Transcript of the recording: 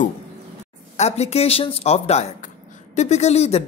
Applications of DIAC. Typically, the